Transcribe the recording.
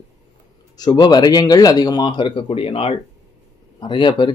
சுப விரயங்கள் அதிகமாக இருக்கக்கூடிய நாள். நிறைய பேருக்கு.